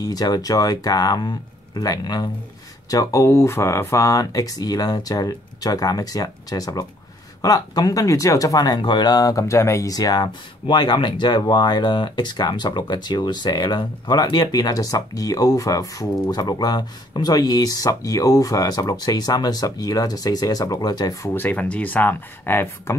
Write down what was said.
就再減零啦，就 over 翻 x 二啦，就係再減 x 一，就係16。好啦，咁跟住之後執翻靚佢啦，咁即係咩意思啊？y 減零即係 y 啦，x 減16嘅照寫啦。好啦，呢一邊咧就12 over -16啦，咁所以12 over 16，四三一12啦，就四四一十六啦，就係負4分之3。咁。